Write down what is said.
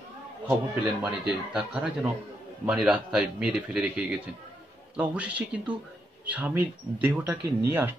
খবর পেলেন মানে যে তা কারা যেন মানে রাস্তায় মেরে ফেলে রেখে গেছেন। তো অবশেষে কিন্তু স্বামীর দেহটাকে নিয়ে আসতে।